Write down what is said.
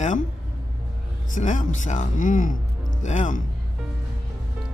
M? It's an M sound. M. M.